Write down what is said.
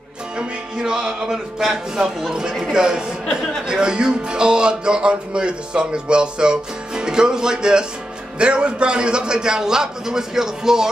And we, you know, I'm going to back this up a little bit because, you know, you all aren't familiar with this song as well. So it goes like this. There was Brownie, was upside down, lapping the whiskey on the floor.